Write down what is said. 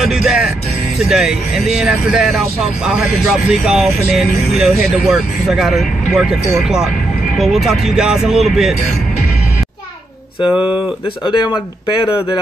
Do that today, and then after that I'll have to drop Zeke off and then, you know, head to work because I gotta work at 4 o'clock. But we'll talk to you guys in a little bit. So this update on my betta that